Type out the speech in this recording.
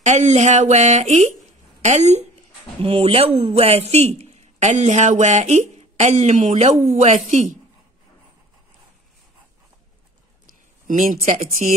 الهواء الملوث، الهواء الملوث، من تأثير.